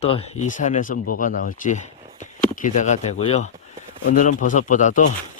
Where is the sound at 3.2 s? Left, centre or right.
Centre.